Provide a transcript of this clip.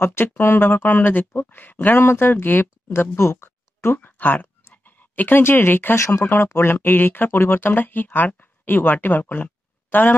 Object pronoun ব্যবহার করে আমরা দেখব। Grandmother gave the book to her. এখানে যে রেখা সম্পর্কে আমরা পড়লাম, এই রেখার পরিবর্তে আমরা হি, হার এই ওয়ার্ডটি ব্যবহার করলাম। তাহলে।